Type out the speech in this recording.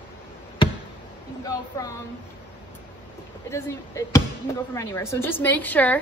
You can go from, it doesn't, it, you can go from anywhere. So just make sure.